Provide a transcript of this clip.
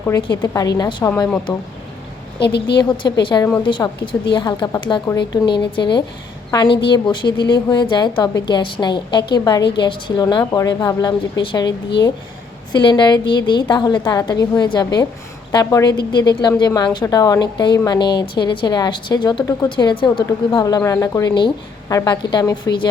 করে খেতে পারি না সময় মতো। এদিক দিয়ে হচ্ছে প্রেশারের মধ্যে সব কিছু দিয়ে হালকা পাতলা করে একটু নেড়ে চেড়ে পানি দিয়ে বসিয়ে দিলেই হয়ে যায়। তবে গ্যাস নাই, একেবারেই গ্যাস ছিল না। পরে ভাবলাম যে প্রেশারে দিয়ে সিলিন্ডারে দিয়ে দিই, তাহলে তাড়াতাড়ি হয়ে যাবে। তারপরে এদিক দিয়ে দেখলাম যে মাংসটা অনেকটাই মানে ছেড়ে ছেড়ে আসছে, যতটুকু ছেড়েছে অতটুকুই ভাবলাম রান্না করে নেই, আর বাকিটা আমি ফ্রিজে।